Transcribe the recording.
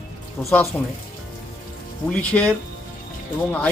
প্রশাসনে পুলিশের এবং।